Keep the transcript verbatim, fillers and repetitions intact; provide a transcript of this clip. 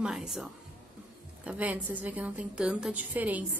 Mais, ó. Tá vendo? Vocês veem que não tem tanta diferença.